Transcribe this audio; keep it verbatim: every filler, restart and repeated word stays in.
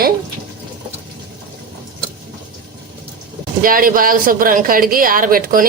జాడి బాగా శుభ్రం కడిగి ఆరబెట్టుకొని.